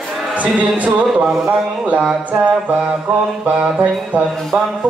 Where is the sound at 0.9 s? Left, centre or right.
Right.